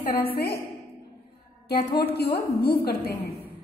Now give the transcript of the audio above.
तरह से कैथोड की ओर मूव करते हैं।